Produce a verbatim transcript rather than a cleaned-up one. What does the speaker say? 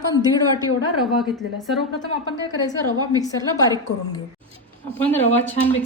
आपण दीड वाटी एवढा रवा घेतलेला आहे. सर्वप्रथम आपण काय करायचं, रवा मिक्सरला बारीक करून घेऊ. आपण रवा छान मिक्स.